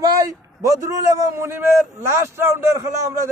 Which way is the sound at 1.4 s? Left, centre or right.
Right.